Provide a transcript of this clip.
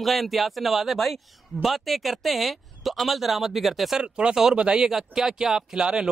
इम्तियाज से नवाजे भाई, बातें करते हैं तो अमल दरामद भी करते हैं। सर थोड़ा सा और बताइएगा क्या क्या आप खिला रहे हैं?